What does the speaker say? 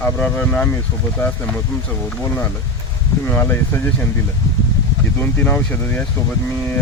अब्रार आणि आम्ही सोबत असल्यामुळे तुमच्यासोबत बोलणं आलं. तुम्ही मला हे सजेशन दिलं की 2-3 औषधं यासोबत मी.